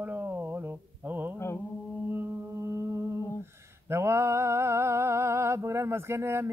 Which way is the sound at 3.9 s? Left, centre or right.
Right.